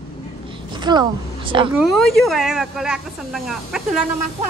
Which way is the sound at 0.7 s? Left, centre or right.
Centre.